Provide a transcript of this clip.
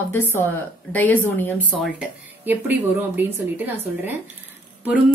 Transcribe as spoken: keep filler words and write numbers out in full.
Of the diazonium salt எப்படி வரும் அப்படின்னு சொல்லிட்டு நான் சொல்றேன். பொறுமை.